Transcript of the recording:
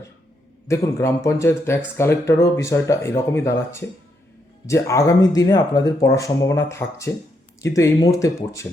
দেখুন, গ্রাম পঞ্চায়েত ট্যাক্স কালেক্টরও বিষয়টা এরকমই দাঁড়াচ্ছে যে আগামী দিনে আপনাদের পড়ার সম্ভাবনা থাকছে, কিন্তু এই মুহূর্তে পড়ছে।